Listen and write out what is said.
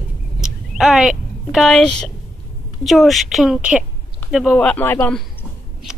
Alright, guys, George can kick the ball at my bum.